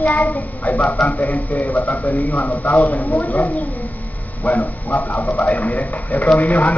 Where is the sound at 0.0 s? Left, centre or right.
Left.